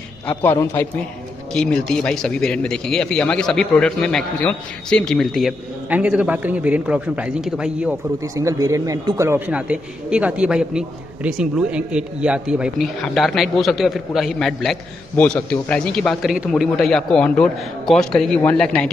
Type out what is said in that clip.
आपको R15 में की मिलती है भाई, सभी वेरिएंट में देखेंगे या फिर यामाहा के सभी प्रोडक्ट्स में मैक्सिमम सेम की मिलती है। एंड अगर बात करेंगे variant colour option pricing की, तो भाई ये ऑफर होती है सिंगल वेरिएंट में and to colour option आते हैं। एक आती है भाई अपनी racing blue and eight ये आती है भाई अपनी, आप डार्क नाइट बोल सकते हो या फिर पूरा ही मैट ब्लैक बोल सकते हो। प्राइसिंग की बात करेंगे तो मोटी मोटा ये आपको on road cost करेगी 1,90।